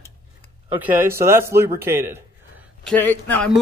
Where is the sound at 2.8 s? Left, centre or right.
Centre.